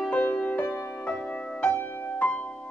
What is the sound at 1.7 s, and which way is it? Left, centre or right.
Music, left.